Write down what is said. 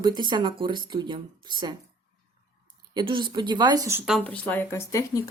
Робитися на користь людям. Все. Я дуже сподіваюся, що там прийшла якась техніка.